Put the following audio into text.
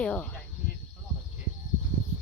Os.